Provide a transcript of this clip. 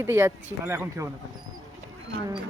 দিতে যাচ্ছি। তাহলে এখন খেও না তাহলে। হুম।